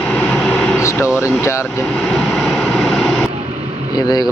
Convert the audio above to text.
Store incharge. ये देख।